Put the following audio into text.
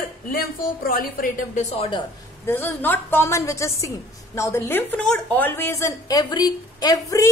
Lymphoproliferative disorder. This is not common which is seen. Now the lymph node always in every